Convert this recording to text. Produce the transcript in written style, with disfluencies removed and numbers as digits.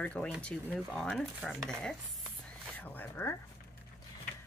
We're going to move on from this. However,